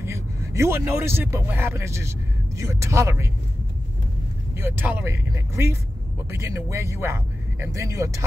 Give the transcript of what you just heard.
You will notice it, but what happened is just you will tolerate it. You will tolerate it, and that grief will begin to wear you out. And then you will